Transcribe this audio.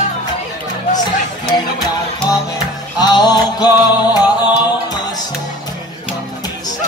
I won't go, I own my soul.